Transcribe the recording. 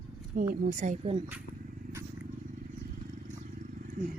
นี่มอไซค์เปิ้น เนี่ย